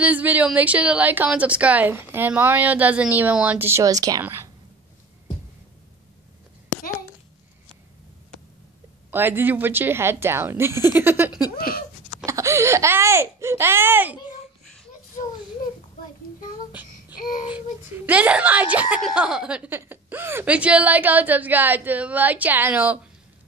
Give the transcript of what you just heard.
This video, make sure to like, comment, subscribe. And Mario doesn't even want to show his camera. Why did you put your head down? Hey! Hey! This is my channel! Make sure to like, comment, subscribe to my channel.